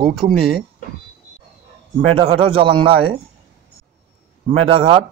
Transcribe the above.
गौथुमनि मेदाघाटआव जालांनाय मेदाघाट।